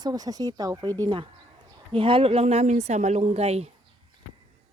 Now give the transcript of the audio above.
Sa sitaw, pwede na. Ihalo lang namin sa malunggay.